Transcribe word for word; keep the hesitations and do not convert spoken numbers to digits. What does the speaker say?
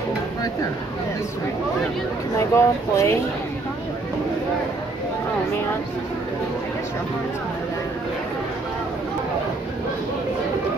Right there. This way. Can I go and play? Oh man. I guess your heart's.